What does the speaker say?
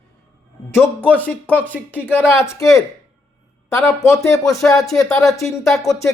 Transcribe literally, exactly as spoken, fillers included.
যোগ্য শিক্ষক শিক্ষিকারা আজকের তারা পথে বসে আছে, তারা চিন্তা করছে।